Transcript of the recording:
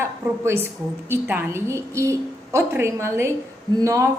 Прописку в Італії і отримали нове.